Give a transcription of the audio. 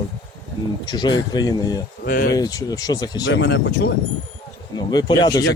Чужої країни є. Ви що захищаєте? Ви мене почули? Ну, ви порядок.